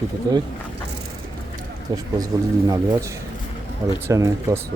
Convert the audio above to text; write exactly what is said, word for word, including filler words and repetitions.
Tutaj też pozwolili nagrać, ale ceny.